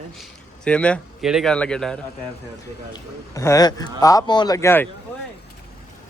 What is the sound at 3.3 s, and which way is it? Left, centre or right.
Speech, centre.